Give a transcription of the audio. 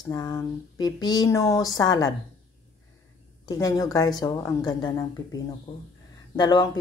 Ng pipino salad. Tignan nyo guys, oh, ang ganda ng pipino ko. Dalawang